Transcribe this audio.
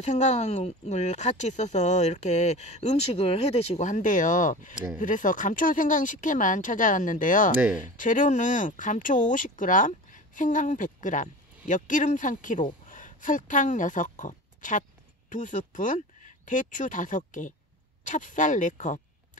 생강을 같이 써서 이렇게 음식을 해 드시고 한대요. 네. 그래서 감초 생강 식혜만 찾아왔는데요. 네. 재료는 감초 50g, 생강 100g, 엿기름 3kg, 설탕 6컵, 잣 2스푼, 대추 5개, 찹쌀 4컵.